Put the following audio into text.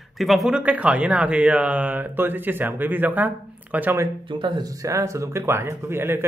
Thì vòng phúc đức cách khởi như nào thì tôi sẽ chia sẻ một cái video khác. Còn trong đây chúng ta sẽ sử dụng kết quả nhé. Quý vị hãy lên.